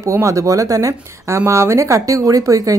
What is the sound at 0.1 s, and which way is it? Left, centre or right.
Speech, right.